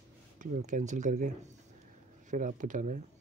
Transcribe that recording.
Cancel करके फिर आपको जाना है।